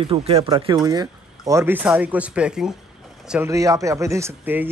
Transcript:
2 cap रखे हुए हैं और भी सारी कुछ पैकिंग चल रही है। आप यहाँ पे देख सकते हैं।